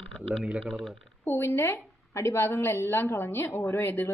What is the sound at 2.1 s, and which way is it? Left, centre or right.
A woman's voice, left.